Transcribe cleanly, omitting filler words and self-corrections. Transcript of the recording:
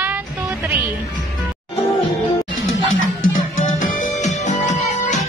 1, 2, 3.